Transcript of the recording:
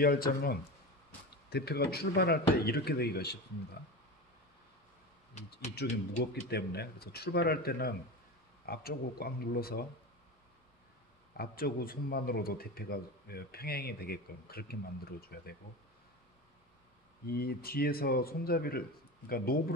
주의할 점은 대패가 출발할 때 이렇게 되기가 쉽습니다. 이쪽이 무겁기 때문에. 그래서 출발할 때는 앞쪽으로 꽉 눌러서 앞쪽으로 손만으로도 대패가 평행이 되게끔 그렇게 만들어 줘야 되고, 이 뒤에서 손잡이를, 그러니까 노브를